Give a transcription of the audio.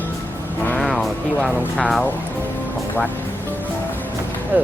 อ้าวที่วางรองเท้า ของวัด